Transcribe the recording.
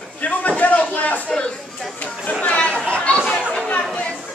Give him the ghetto blaster.